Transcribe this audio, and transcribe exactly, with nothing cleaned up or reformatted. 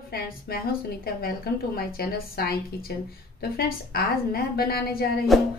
Friends, मैं हूं Sunita, welcome to my channel Sai kitchen. तो फ्रेंड्स, आज मैं बनाने जा रही हूं।